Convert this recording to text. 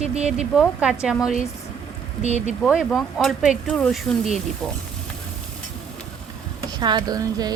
দিয়ে দিব, কাঁচামরিচ দিয়ে দিব এবং অল্প একটু রসুন দিয়ে দিব। স্বাদ অনুযায়ী।